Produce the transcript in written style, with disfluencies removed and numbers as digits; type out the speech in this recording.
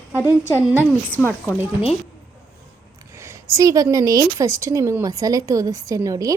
ಅದನ್ನು ಚೆನ್ನಾಗಿ ಮಿಕ್ಸ್ ಮಾಡ್ಕೊಂಡಿದ್ದೀನಿ. ಸೊ ಇವಾಗ ನಾನು ಏನು ಫಸ್ಟು ನಿಮಗೆ ಮಸಾಲೆ ತೋರಿಸ್ತೇನೆ ನೋಡಿ.